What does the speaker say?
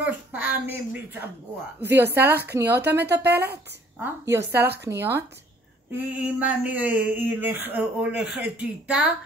פעמים בשבוע. והיא עושה לך קניות המטפלת? אה? היא עושה לך קניות? אם אני הולכת איתה.